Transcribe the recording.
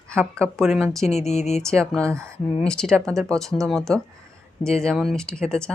Half cup পরিমাণ চিনি দিয়ে দিয়েছি। আপনার মিষ্টিটা আপনাদের পছন্দ মতো, যে যেমন মিষ্টি খেতে চান।